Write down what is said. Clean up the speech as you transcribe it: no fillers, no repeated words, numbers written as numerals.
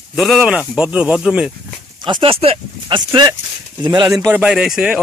দৌড়তে যাবে না, ভদ্র ভদ্র মেয়ে। আস্তে আস্তে আস্তে, যে মেলা দিন পরে বাইরে এসে।